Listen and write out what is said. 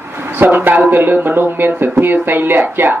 សំដៅទៅលើមនុស្សមានសទ្ធាសីលៈចៈ។